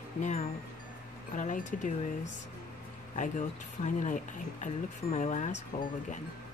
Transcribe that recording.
Now, what I like to do is I go to find and I look for my last hole again.